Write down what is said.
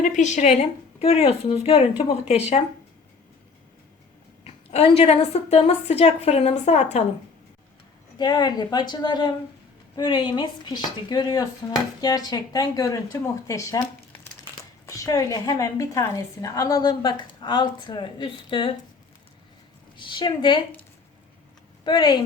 Pişirelim. Görüyorsunuz, görüntü muhteşem. Önceden ısıttığımız sıcak fırınımıza atalım. Değerli bacılarım, böreğimiz pişti. Görüyorsunuz, gerçekten görüntü muhteşem. Şöyle hemen bir tanesini alalım. Bakın altı üstü. Şimdi böreğimizi